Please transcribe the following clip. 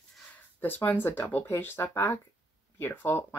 This one's a double page step back. Beautiful.